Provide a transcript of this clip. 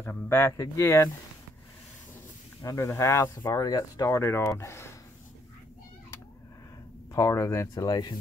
I'm back again under the house. I've already got started on part of the insulation.